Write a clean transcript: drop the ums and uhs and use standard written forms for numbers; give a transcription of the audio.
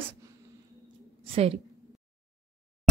சரி.